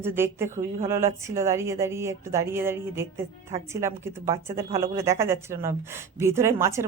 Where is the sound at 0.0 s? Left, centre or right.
Centre.